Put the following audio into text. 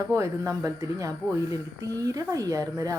പോയത് അമ്പലത്തിൽ ഞാൻ പോയില്ല, എനിക്ക് തീരെ വയ്യായിരുന്നു.